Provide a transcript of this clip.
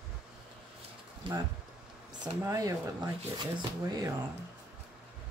My Samaya would like it as well.